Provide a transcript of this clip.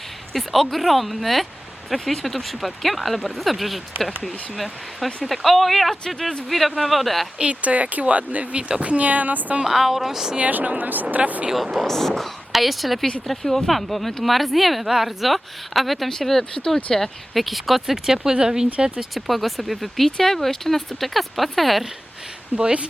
Jest ogromny. Trafiliśmy tu przypadkiem, ale bardzo dobrze, że tu trafiliśmy. Właśnie tak, o jacie, to jest widok na wodę. I to jaki ładny widok, nie no, z tą aurą śnieżną nam się trafiło, bosko. A jeszcze lepiej się trafiło wam, bo my tu marzniemy bardzo, a wy tam się przytulcie w jakiś kocyk ciepły, zawincie, coś ciepłego sobie wypicie, bo jeszcze nas tu czeka spacer, bo jest